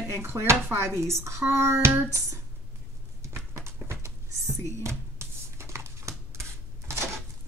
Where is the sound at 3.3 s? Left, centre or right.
Right.